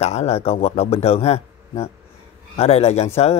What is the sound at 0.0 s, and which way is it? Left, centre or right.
Speech, left.